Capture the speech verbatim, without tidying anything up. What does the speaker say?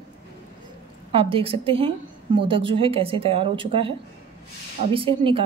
आप देख सकते हैं मोदक जो है कैसे तैयार हो चुका है। अब इसे हम निकाल।